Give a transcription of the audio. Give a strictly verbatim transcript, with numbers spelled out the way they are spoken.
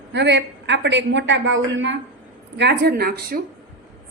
હવે આપણે એક મોટા બાઉલમાં ગાજર નાખશું.